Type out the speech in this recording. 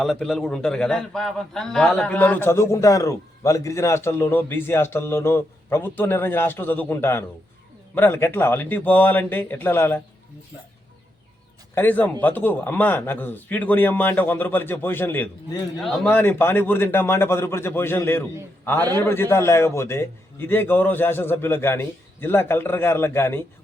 వాళ్ళ పిల్లలు కూడా ఉంటారు కదా, వాళ్ళ పిల్లలు చదువుకుంటారు. వాళ్ళ గిరిజన హాస్టల్లోనో బీసీ హాస్టల్లోనో ప్రభుత్వం నిర్ణయించిన హాస్టల్లో చదువుకుంటారు. మరి వాళ్ళకి ఎట్లా వాళ్ళ ఇంటికి పోవాలంటే ఎట్లా వెళ్ళాలా? కనీసం బతుకు అమ్మా నాకు స్వీట్ కొని అమ్మా అంటే 100 రూపాయలు ఇచ్చే పొజిషన్ లేదు. అమ్మా నేను పానీపూరి తింటామా అంటే 10 రూపాయలు ఇచ్చే పొజిషన్ లేరు. 6 నెలల జీతాలు లేకపోతే ఇదే గౌరవ శాసనసభ్యులకు కానీ జిల్లా కలెక్టర్ గారులకు కానీ.